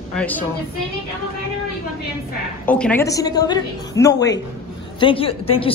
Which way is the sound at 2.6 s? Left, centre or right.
Centre.